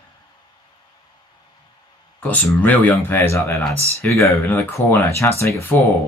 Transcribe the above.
Got some real young players out there, lads. Here we go, another corner, chance to make it 4.